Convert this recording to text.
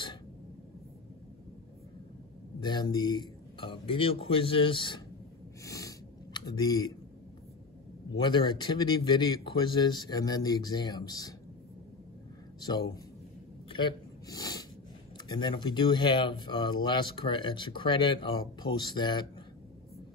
Then the video quizzes, the weather activity video quizzes, and then the exams. So, okay. And then if we do have the last extra credit, I'll post that.